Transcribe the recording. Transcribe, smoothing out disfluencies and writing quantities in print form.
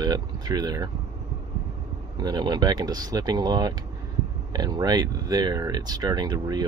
Bit through there, and then it went back into slipping lock, and right there it's starting to